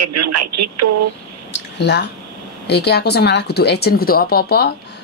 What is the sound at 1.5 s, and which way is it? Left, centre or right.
Speech, left.